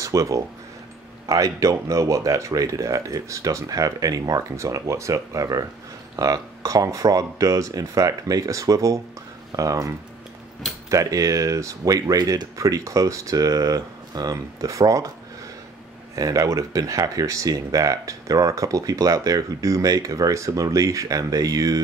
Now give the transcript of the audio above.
Swivel. I don't know what that's rated at. It doesn't have any markings on it whatsoever. KongFrog does in fact make a swivel that is weight rated pretty close to the Frog, and I would have been happier seeing that. There are a couple of people out there who do make a very similar leash, and they use